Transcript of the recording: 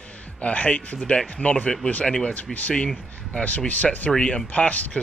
Hate for the deck, none of it was anywhere to be seen. So we set 3 and passed because